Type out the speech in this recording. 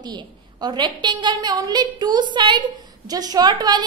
है। और रेक्टेंगल में only to side, जो शॉर्ट वाली।